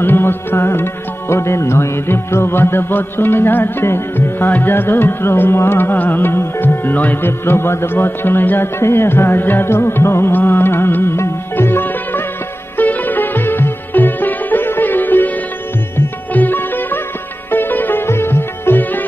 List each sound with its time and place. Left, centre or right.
0.0 s music: left
16.3 s sitar: left